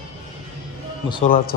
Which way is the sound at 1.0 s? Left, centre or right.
Centre.